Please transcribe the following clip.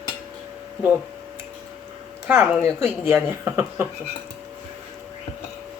ดู ท่ามึงเนี่ยคืออินเดียเนี่ย